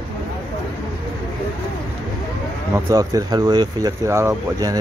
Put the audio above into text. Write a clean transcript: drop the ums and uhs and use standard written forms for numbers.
منطقة كتير حلوة، فيها كتير عرب وأجانب.